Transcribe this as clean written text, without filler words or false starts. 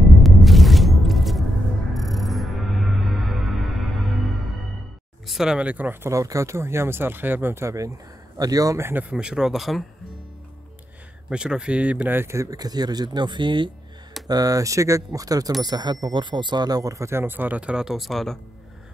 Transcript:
السلام عليكم ورحمة الله وبركاته، يا مساء الخير بالمتابعين. اليوم إحنا في مشروع ضخم، مشروع فيه بنايات كثيرة جدا، وفي شقق مختلفة المساحات من غرفة وصالة وغرفتين وصالة، ثلاثة وصالة.